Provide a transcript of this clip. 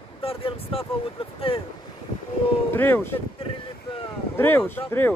الدار ديال مصطفى ولد الفقيه دريوش. الدري اللي في دريوش.